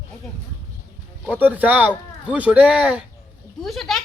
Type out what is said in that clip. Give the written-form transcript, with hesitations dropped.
কত দিছাও? 200 রে। 200 টাকা।